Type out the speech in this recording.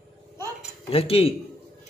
এটা কি?